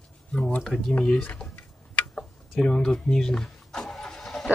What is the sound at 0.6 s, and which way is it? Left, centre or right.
Speech, centre.